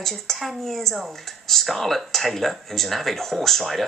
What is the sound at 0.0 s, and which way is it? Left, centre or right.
Speech, centre.